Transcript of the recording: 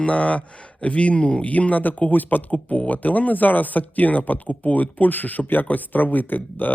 На війну, їм треба когось підкуповувати. Вони зараз активно підкуповують Польщу, щоб якось стравити.